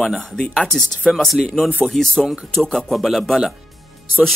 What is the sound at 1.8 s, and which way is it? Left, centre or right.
Speech, centre.